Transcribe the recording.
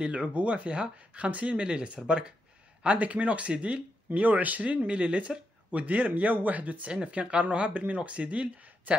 العبوه فيها 50 مليلتر برك. عندك مينوكسيديل 120 مليلتر ودير 191 كي نقارنوها بالمينوكسيديل تاع.